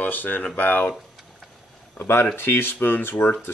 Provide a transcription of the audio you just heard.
Toss in about a teaspoon's worth of